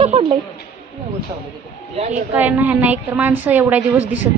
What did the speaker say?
पडलंय. हे काय नाही ना, एक तर माणसं एवढ्या दिवस दिसत.